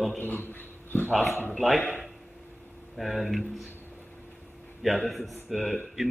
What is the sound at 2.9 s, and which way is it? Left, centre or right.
Speech, centre.